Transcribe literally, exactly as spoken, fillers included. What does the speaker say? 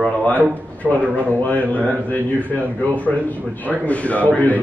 Run away. Trying to run away and live Yeah. with their newfound girlfriends, which I reckon we should uh, bring probably is